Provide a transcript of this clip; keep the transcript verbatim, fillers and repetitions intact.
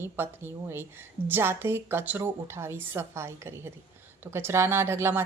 પત્નીઓએ જાતે કચરો ઉઠાવી સફાઈ કરી હતી. તો કચરાના ઢગલામાં.